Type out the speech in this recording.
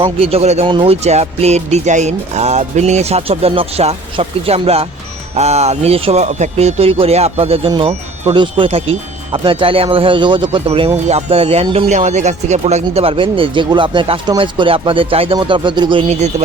Concrete জগতে যেমন নইচা, plate design, বিল্ডিংয়ের সাজসজ্জার নকশা সব কিছু আমরা নিজস্ব ফ্যাক্টরিতে তৈরি করে আপনাদের জন্য প্রডিউস করে থাকি। আপনারা চাইলে আমাদের সাথে যোগাযোগ করতে পারবেন এবং আপনারা র্যান্ডমলি আমাদের কাছ থেকে প্রোডাক্ট নিতে পারবেন, যেগুলো আপনারা কাস্টমাইজ করে আপনাদের চাহিদা মতো আপনারা তৈরি করে নিয়ে যেতে পারবেন।